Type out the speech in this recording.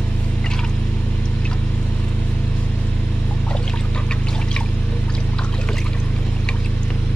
(no speech)